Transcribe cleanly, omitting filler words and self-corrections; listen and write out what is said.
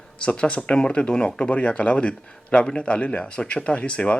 17 September ते 2 October या कालावधीत राबविण्यात आलेल्या स्वच्छता ही सेवा.